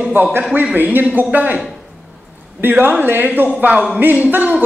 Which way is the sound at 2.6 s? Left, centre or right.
Right.